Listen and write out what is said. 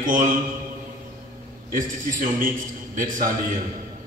L'école Institution mixte Betsaleel.